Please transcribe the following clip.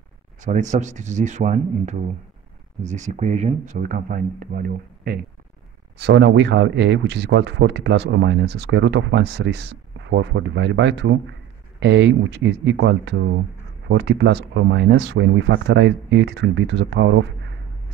So let's substitute this one into this equation so we can find value of a. So now we have a, which is equal to 40 plus or minus square root of 1344 divided by 2, a, which is equal to 40 plus or minus, when we factorize it, it will be to the power of.